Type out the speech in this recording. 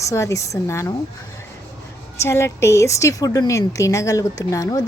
ఆస్వాదిస్తున్నాను. చాలా tasty food నేను తినగలుగుతున్నాను.